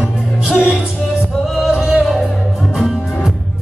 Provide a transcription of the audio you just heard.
Życie w zgodzie.